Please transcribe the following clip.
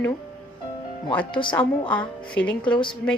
No? Moadto sa amoa, feeling close with my